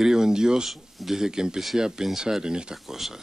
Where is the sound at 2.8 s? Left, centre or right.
Centre.